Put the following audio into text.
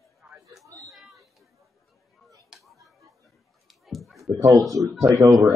The Colts take over.